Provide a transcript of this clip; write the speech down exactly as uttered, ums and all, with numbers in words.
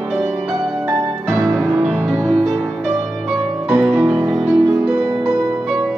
(no speech)